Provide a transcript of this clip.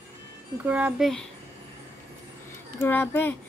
Grabe. Grabe.